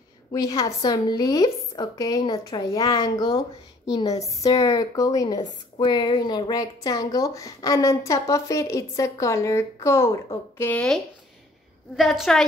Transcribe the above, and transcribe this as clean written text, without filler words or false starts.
We have some leaves, okay, in a triangle, in a circle, in a square, in a rectangle, and on top of it, it's a color code, okay? The